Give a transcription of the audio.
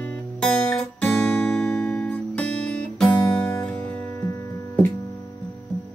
(no speech)